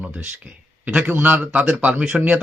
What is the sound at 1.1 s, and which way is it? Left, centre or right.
Speech, right.